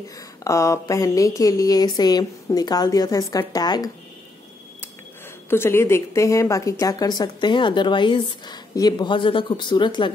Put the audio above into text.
पहनने के लिए इसे निकाल दिया था इसका टैग। तो चलिए देखते हैं बाकी क्या कर सकते हैं, अदरवाइज ये बहुत ज़्यादा खूबसूरत लग।